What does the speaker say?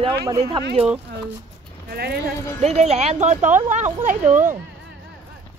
Đâu mà đi thăm vườn. Ừ. Đi đi lẹ anh thôi, tối quá không có thấy đường.